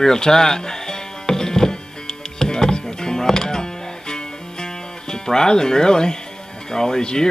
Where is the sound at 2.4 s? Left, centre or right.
Left.